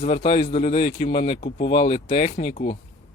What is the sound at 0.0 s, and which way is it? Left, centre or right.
Speech, left.